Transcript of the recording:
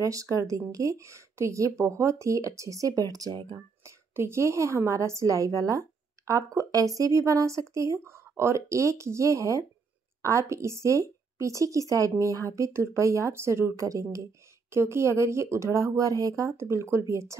Press कर देंगे तो ये बहुत ही अच्छे से बैठ जाएगा। तो ये है हमारा सिलाई वाला। आपको ऐसे भी बना सकते हो और एक ये है, आप इसे पीछे की साइड में यहाँ पे तुरपाई आप ज़रूर करेंगे, क्योंकि अगर ये उधड़ा हुआ रहेगा तो बिल्कुल भी अच्छा।